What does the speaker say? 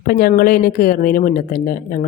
അപ്പം ഞങ്ങൾ ഇതിന് കയറുന്നതിന് മുന്നേ തന്നെ ഞങ്ങൾ.